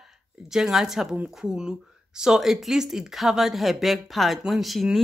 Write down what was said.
njengaThabo Mkhulu. So at least it covered her back part when she.